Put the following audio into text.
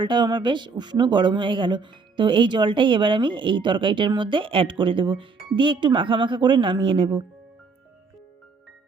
জলটাও আমার বেশ উষ্ণ গরম হয়ে গেল। তো এই জলটাই এবার আমি এই তরকারিটার মধ্যে অ্যাড করে দেবো, দিয়ে একটু মাখা মাখা করে নামিয়ে নেব।